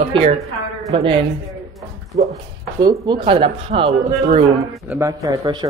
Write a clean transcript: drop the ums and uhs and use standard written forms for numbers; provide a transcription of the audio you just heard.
Up here, but then we'll call it a power room. The backyard for sure.